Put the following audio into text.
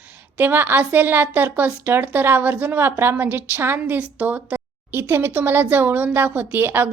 तेव्हा असेल ना तर कस्टर्ड तर आवर्जून वापरा, म्हणजे छान दिसतो. तर इथे मी तुम्हाला जवळून दाखवते.